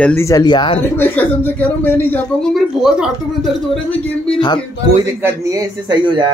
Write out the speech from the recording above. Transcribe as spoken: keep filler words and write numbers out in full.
जल्दी चल यार। अरे मैं कसम से कह रहा हूँ मैं नहीं जा पाऊंगा, मेरे बहुत हाथों में दर्द हो रहा है, मैं गेम भी नहीं खेल पा रहा हाँ कोई दिक्कत सही से। नहीं है, इससे सही हो जाएगा।